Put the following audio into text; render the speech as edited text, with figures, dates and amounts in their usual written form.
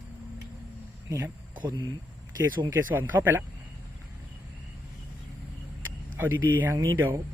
นี่ครับคนเกสรเข้าไปละ เอาดีๆทางนี้เดี๋ยว